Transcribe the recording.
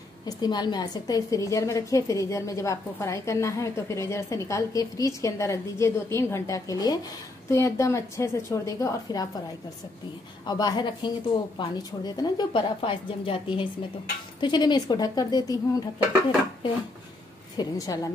इस्तेमाल में आ सकता है। इस फ्रीजर में रखिए, फ्रीजर में जब आपको फ्राई करना है तो फ्रीजर से निकाल के फ्रिज के अंदर रख दीजिए 2-3 घंटा के लिए, तो ये एकदम अच्छे से छोड़ देगा और फिर आप फ्राई कर सकती हैं। और बाहर रखेंगे तो वो पानी छोड़ देता ना, जो बर्फ़ आइस जम जाती है इसमें। तो चलिए मैं इसको ढक कर देती हूँ, ढक कर के रख के फिर इंशाल्लाह।